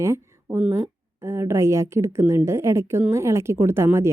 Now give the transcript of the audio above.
ഒന്ന് ഡ്രൈ ആക്കി എടുക്കുന്നുണ്ട്. ഇടയ്ക്കൊന്ന് ഇളക്കി കൊടുത്താൽ മതി.